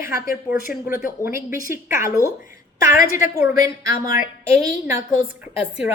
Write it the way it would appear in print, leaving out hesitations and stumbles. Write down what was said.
হাতের পোর্শনগুলোতে অনেক বেশি কালো, তারা যেটা করবেন, আমার এই নাকলস সিরাম।